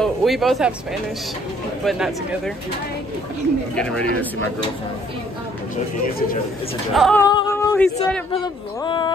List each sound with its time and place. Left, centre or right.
0.0 s speech: centre
1.9 s speech: centre
3.7 s speech: centre
6.9 s speech: centre
7.2 s a sound: centre
8.8 s speech: centre